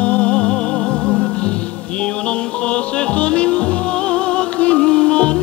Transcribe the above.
Io non so se tu mi invochi, ma.